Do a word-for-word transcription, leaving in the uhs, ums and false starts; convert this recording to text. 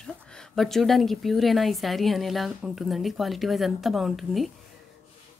But చూడడానికి ప్యూరేనా ఈ శారీ అనేలా ఉంటుందండి. క్వాలిటీ వైజ్ అంతా బాగుంటుంది.